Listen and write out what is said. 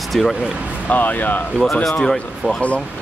Steroid, right? Yeah. It was on steroid for how long?